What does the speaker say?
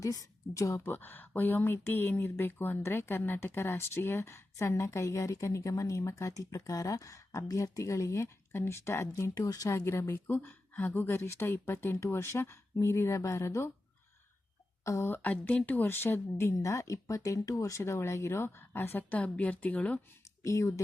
This job. ವಯೋಮಿತಿ ಏನಿರಬೇಕು ಅಂದರೆ, ಕರ್ನಾಟಕ ರಾಷ್ಟ್ರೀಯ ಸಣ್ಣ ಕೈಗಾರಿಕಾ ನಿಗಮ ನೇಮಕಾತಿ ಪ್ರಕಾರ ಅಭ್ಯರ್ಥಿಗಳಿಗೆ ಕನಿಷ್ಠ 18 ವರ್ಷ ಆಗಿರಬೇಕು ಹಾಗೂ ಗರಿಷ್ಠ 28 ವರ್ಷ ಮೀರಿರಬಾರದು. 18 ವರ್ಷದಿಂದ 28 ವರ್ಷದ ಒಳಗಿರೋ ಆಸಕ್ತ ಅಭ್ಯರ್ಥಿಗಳು ಈ ಹುದ್ದೆ.